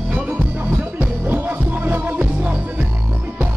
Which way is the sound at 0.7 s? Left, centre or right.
Right.